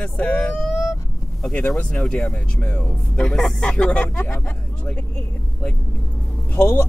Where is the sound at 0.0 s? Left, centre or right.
Centre.